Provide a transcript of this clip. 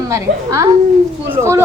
మరి? స్కూల్.